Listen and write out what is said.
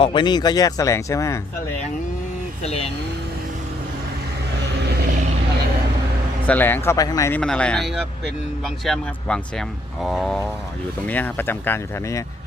ออกไปนี่ก็แยกแสลงใช่ไหม แสลงแสลง อะไรอะ แสลงเข้าไปข้างในนี่มันอะไรอ่ะ ข้างในก็เป็นวังแชมป์ครับ วังแชมป์อ๋อ อยู่ตรงนี้ฮะประจำการอยู่แถวนี้